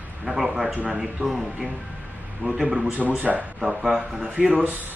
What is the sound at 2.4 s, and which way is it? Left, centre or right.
Speech, right.